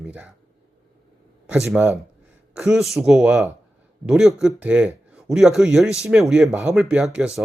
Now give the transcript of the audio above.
하지만 그 수고와 노력 끝에 우리가 그 열심에 우리의 마음을 빼앗겨서.